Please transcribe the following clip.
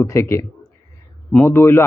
থেকে। মধু হইল।